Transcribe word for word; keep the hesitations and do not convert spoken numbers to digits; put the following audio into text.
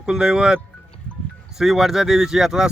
कुलदैवत श्री वाडजा देवीची यात्रा.